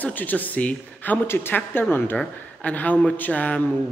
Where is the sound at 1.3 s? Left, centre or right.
Left.